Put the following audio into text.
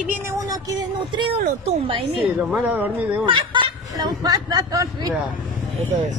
Viene uno aquí desnutrido, lo tumba ahí mismo. Sí, lo manda a dormir de uno. Lo manda a dormir. Ya, esta es.